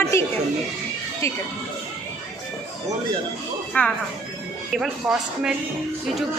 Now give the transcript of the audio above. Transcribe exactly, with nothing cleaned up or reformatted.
ठीक है ठीक है, हाँ हाँ। केवल कॉस्टमैन ये जो।